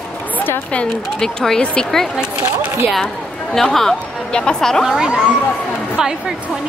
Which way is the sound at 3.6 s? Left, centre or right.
Centre.